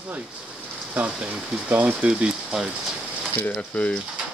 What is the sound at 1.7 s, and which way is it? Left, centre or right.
Speech, right.